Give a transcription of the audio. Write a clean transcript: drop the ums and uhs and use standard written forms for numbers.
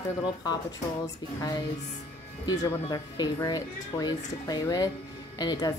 Their little Paw Patrols because these are one of their favorite toys to play with, and it does